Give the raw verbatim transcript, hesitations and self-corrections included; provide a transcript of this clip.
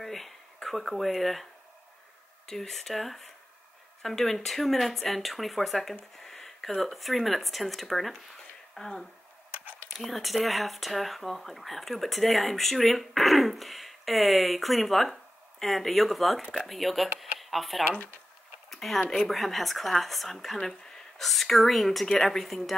Very quick way to do stuff. So I'm doing two minutes and twenty-four seconds because three minutes tends to burn it. Um, yeah, today I have to, well, I don't have to, but today I am shooting a cleaning vlog and a yoga vlog. I've got my yoga outfit on, and Abraham has class, so I'm kind of scurrying to get everything done.